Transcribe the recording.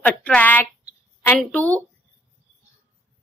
Attract and to.